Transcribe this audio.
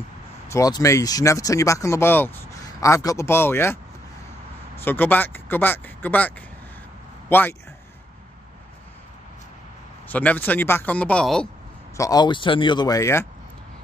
Towards me. You should never turn your back on the ball. I've got the ball, yeah? So go back, go back, go back. White. So never turn your back on the ball. So always turn the other way, yeah?